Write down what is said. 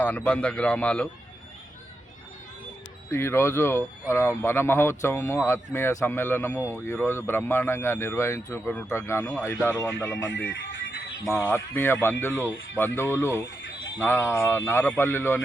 అనుబంధ గ్రామాలు ఈరోజు వన మహోత్సవము ఆత్మీయ సమ్మేళనము ఈరోజు బ్రహ్మాండంగా నిర్వహించుకున్నగాను 500-600 మంది మా ఆత్మీయ బంధువులు నారపల్లిలోని.